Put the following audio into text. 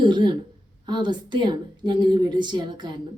കയറുകയാണ്. ആ അവസ്ഥയാണ് ഞാൻ ഇങ്ങനെ വീഡിയോ ചെയ്യാനുള്ള കാരണം.